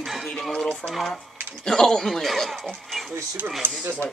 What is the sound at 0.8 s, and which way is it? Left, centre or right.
Speech, centre.